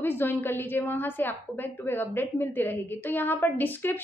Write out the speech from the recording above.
भी ज्वाइन कर लीजिए, वहां से आपको back to back update मिलती रहेगी। तो यहाँ पर डिस्क्रिप्शन